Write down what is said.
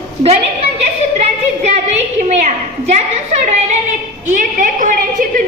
गणित म्हणजे सूत्रांची जादुई किमया, ज्यातून सोडवायला येते कोड्यांची.